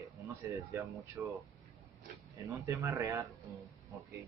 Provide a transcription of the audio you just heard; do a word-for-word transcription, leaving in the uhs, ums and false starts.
Uno se desvía mucho en un tema real, porque.